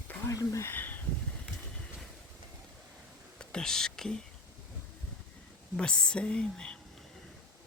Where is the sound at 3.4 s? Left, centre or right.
Centre.